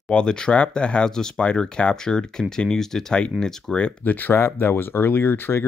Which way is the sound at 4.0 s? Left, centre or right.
Left.